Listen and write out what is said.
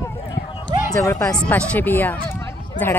जवळपास 500 बिया झाडा.